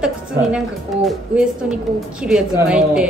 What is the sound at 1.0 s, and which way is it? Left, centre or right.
A woman's voice, centre.